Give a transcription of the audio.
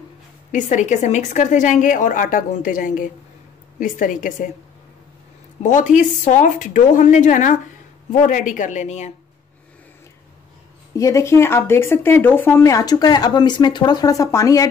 इस तरीके से मिक्स करते जाएंगे और आटा गूंदते जाएंगे इस तरीके से। बहुत ही सॉफ्ट डो हमने जो है ना वो रेडी कर लेनी है। ये देखिए, आप देख सकते हैं डो फॉर्म में आ चुका है। अब हम इसमें थोड़ा थोड़ा सा पानी ऐड